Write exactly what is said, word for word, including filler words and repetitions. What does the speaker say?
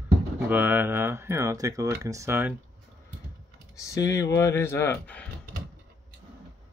But, uh, you know, I'll take a look inside, see what is up.